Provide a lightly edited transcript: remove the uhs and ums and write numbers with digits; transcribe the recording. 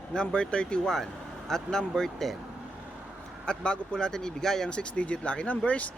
Number 31, at number 10. At bago po natin ibigay ang 6-digit lucky numbers,